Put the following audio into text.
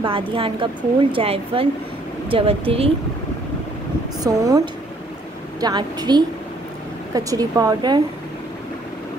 बादियान का फूल, जायफल, जावित्री, सौंठ, टाटरी, कचरी पाउडर।